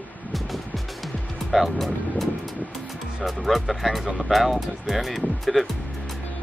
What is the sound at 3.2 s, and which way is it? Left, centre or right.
Speech, centre.